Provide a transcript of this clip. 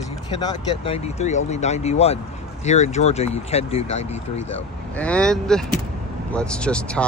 You cannot get 93, only 91. Here in Georgia, you can do 93 though. And let's just top.